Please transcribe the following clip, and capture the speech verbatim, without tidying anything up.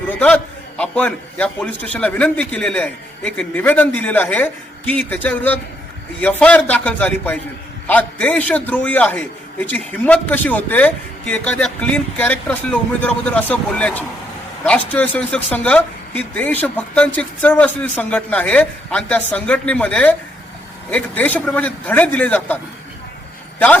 विरोधात आपण या पोलीस स्टेशनला विनंती केलेली आहे, एक निवेदन दिलेलं आहे की त्याच्या विरोधात F I R दाखल झाली पाहिजे. हा देशद्रोही आहे. याची हिंमत कशी होते की एखाद्या क्लीन कॅरेक्टर असलेल्या उमेदवाराबद्दल असं बोलण्याची? राष्ट्रीय स्वयंसेवक संघ ही देशभक्तांची एक चळवळ असलेली संघटना आहे आणि त्या संघटनेमध्ये एक देशप्रेमाचे धडे दिले जातात. त्या.